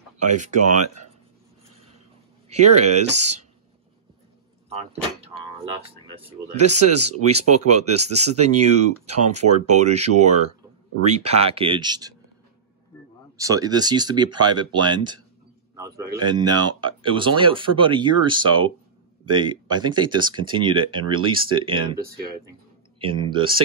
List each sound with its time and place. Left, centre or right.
0.2 s speech: centre
2.5 s speech: centre
4.6 s door: centre
6.1 s speech: centre
13.4 s speech: centre
15.7 s a sound: centre
16.3 s speech: centre